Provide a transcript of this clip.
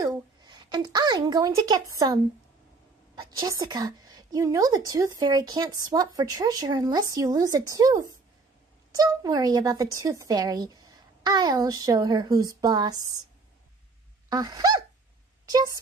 And I'm going to get some. But Jessica, you know the Tooth Fairy can't swap for treasure unless you lose a tooth. Don't worry about the Tooth Fairy. I'll show her who's boss. Aha! Just